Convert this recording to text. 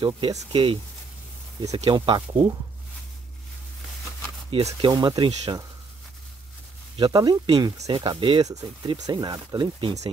Eu pesquei. Esse aqui é um pacu. E esse aqui é um matrinchã. Já tá limpinho, sem a cabeça, sem tripa, sem nada. Tá limpinho, sem